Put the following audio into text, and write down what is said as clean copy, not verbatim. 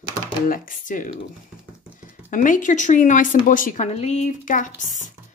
Like so. And make your tree nice and bushy, kind of leave gaps.